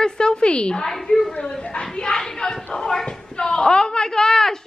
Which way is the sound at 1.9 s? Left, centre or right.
Left.